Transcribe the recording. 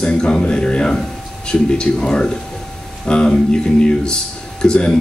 NCombinator, yeah. Shouldn't be too hard. You can use, because then